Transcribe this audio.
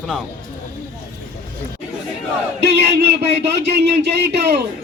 దివ్యాంగులపై దౌర్జన్యం చేయటం.